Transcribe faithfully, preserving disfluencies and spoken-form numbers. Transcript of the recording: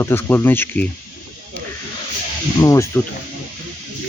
Складнички. Ну, ось тут.